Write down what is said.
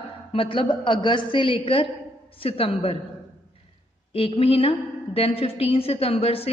मतलब अगस्त से लेकर सितंबर एक महीना, then 15 सितंबर से।